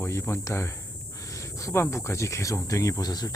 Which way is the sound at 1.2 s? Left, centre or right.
Left.